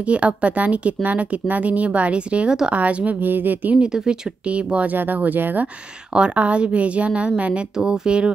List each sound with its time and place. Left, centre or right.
0.0 s speech: right
3.2 s speech: right
3.7 s speech: centre
4.5 s speech: right
4.9 s speech: right
6.1 s speech: right
7.7 s speech: centre